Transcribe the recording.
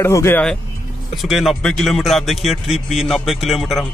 हो गया है। चुके 90 किलोमीटर, आप देखिए ट्रिप भी 90 किलोमीटर हम।